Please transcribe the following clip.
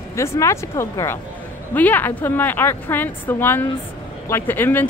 This magical girl. But yeah, I put my art prints, the ones like the inventory.